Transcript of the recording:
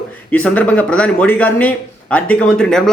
ఈ సందర్భంగా ప్రధాని మోడీ గారిని, ఆర్థిక మంత్రి నిర్మలా